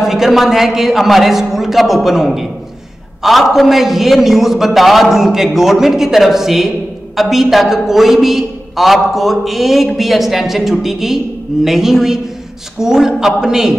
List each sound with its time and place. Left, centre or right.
0.0 s a man's voice: centre